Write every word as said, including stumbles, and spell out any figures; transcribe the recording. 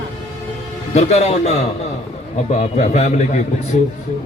దుర్గారావు అన్న అబ్బ- ఫ్యామిలీకి బుక్స్.